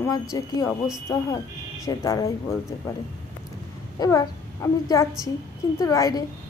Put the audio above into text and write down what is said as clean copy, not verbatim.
আমার যে কী অবস্থা হয় সে তারাই বলতে পারে। এবার আমি যাচ্ছি, কিন্তু রাইডে।